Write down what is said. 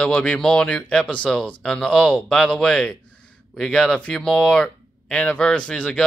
There will be more new episodes. And oh, by the way, we got a few more anniversaries to go.